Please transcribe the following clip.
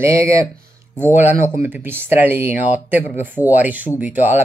Leghe volano come pipistrelli di notte, proprio fuori subito, alla